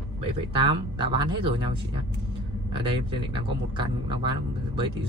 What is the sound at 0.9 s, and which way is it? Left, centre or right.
Speech, centre.